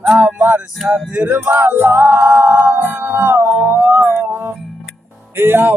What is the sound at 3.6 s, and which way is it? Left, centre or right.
Howl, right.